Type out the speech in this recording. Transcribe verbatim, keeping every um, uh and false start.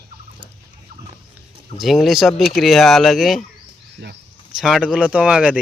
ঝিংলি সব বিক্রি হওয়া লাগে, ছাঁটগুলো তোমাকে দিই।